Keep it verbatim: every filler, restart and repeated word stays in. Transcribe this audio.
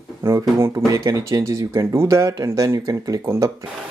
You know, if you want to make any changes, you can do that, and then you can click on the print.